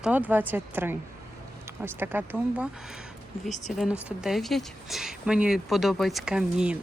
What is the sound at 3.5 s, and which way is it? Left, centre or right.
Speech, left.